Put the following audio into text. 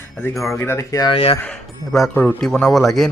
আজি ঘৰকেইটা দেখি আৰু এয়া এবাৰ আকৌ ৰুটি বনাব লাগেই।